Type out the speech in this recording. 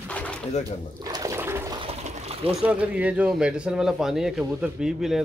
इधर करना। दोस्तों अगर ये जो मेडिसिन वाला पानी है कबूतर पी भी लें।